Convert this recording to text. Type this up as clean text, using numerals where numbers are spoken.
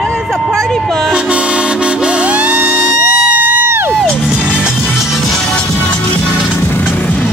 It's a party bus.